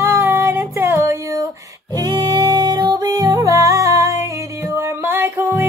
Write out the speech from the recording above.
And tell you it'll be alright. You are my queen.